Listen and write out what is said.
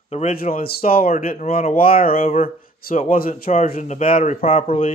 The original installer didn't run a wire over, so it wasn't charging the battery properly.